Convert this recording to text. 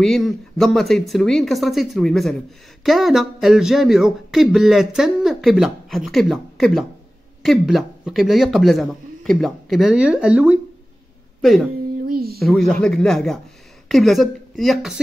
ضمتي التنوين، كسرتي التنوين. مثلا كان الجامع قبلة، قبلة، هاد القبلة، قبلة، قبلة، القبلة هي القبلة زعما، قبلة، قبلة هي اللوي باينة الوجه، حنا قلناها كاع. قبلة يقصد.